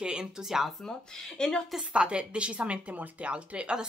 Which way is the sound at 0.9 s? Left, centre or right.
Centre.